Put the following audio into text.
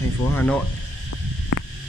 Thành phố Hà Nội.